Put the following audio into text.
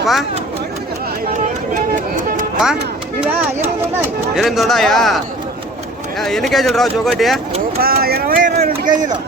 8 ఉన్నాయా? ఎన్ని కేజీలు రావచ్చు ఒకటి? 20-22 కేజీలు.